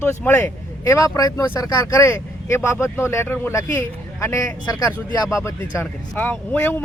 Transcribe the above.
સંતોષ મળે એવા પ્રયત્નો સરકાર કરે એ બાબતનો લેટર હું લખી અને સરકાર સુધી આ બાબતની જાણ કરીશ. હું એવું.